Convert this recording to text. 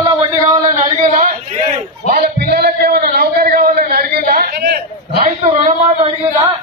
వడ్డీ కావాలని అడిగిందా? వాళ్ళ పిల్లలకి ఏమైనా నౌకరి కావాలని అడిగిందా? రైతు రుణమాఫీ అడిగిందా?